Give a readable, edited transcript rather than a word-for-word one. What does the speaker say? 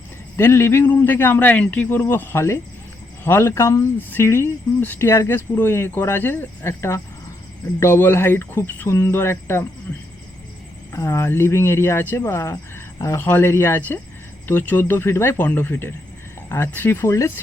দেন living room থেকে আমরা entry করব হলে। হল কাম সিঁড়ি, স্টেয়ার কেস পুরো করা আছে, একটা ডবল হাইট খুব সুন্দর একটা লিভিং এরিয়া আছে বা হল এরিয়া আছে। তো 14 ফিট বাই 15 ফিটের আর 3 ফোল্ডের।